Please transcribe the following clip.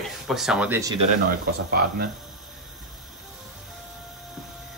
Possiamo decidere noi cosa farne.